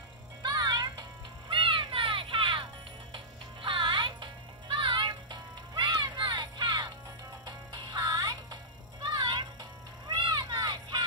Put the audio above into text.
Farm, Grandma's house. Pond, farm, Grandma's house. Pond, farm, Grandma's house.